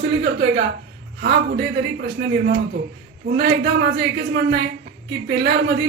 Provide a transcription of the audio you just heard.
वसुली करतोय का, हा कुठेतरी प्रश्न निर्माण होतो. पुन्हा एकदा माझं एकच म्हणणं आहे की पेल्हारमधील.